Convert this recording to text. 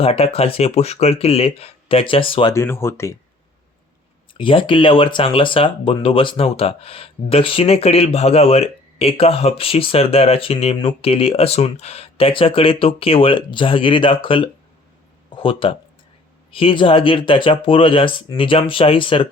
घाटाखालचे पुष्कळ किल्ले त्याच्या स्वाधीन होते. ह्या किल्ल्यावर चांगलासा बंदोबस्त नव्हता. दक्षिणेकडील भागावर एका हबशी सरदाराची नेमणूक केली असून त्याच्याकडे तो केवळ जहागिरीदाखल होता. ही जहागीर त्याच्या पूर्वजांस निजामशाही.